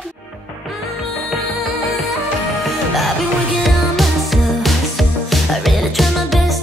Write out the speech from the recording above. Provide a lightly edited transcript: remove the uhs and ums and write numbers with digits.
I've been working on myself. I really try my best.